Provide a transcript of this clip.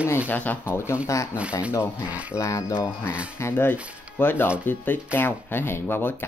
Này sẽ sở hữu cho chúng ta nền tảng đồ họa là đồ họa 2D với độ chi tiết cao thể hiện qua bối cảnh.